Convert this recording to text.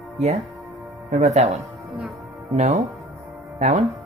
Yeah? What about that one? No. No? That one?